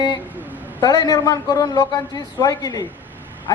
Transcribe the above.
तळे निर्माण करून लोकांची सोय केली.